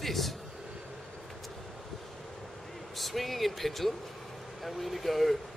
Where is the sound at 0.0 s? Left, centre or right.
Centre.